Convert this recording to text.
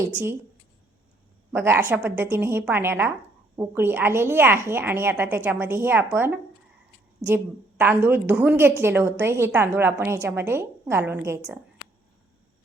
घ्यायची. बघा, अशा पद्धतीने हे पाण्याला उकळी आलेली आहे आणि आता त्याच्यामध्ये हे आपण जे तांदूळ धुवून घेतलेलं होतं, हे तांदूळ आपण ह्याच्यामध्ये घालून घ्यायचं.